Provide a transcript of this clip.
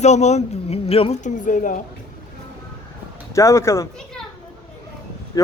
Zaman yamulttum Zeyna. Gel bakalım.